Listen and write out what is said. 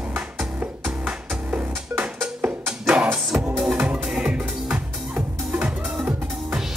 Das Hologen.